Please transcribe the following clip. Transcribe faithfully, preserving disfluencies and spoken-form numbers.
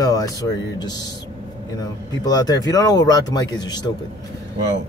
I swear you're just, you know, people out there, if you don't know what Rock the Mic is, you're stupid. Well,